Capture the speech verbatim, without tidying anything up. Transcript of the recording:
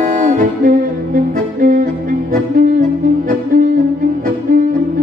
(no speech)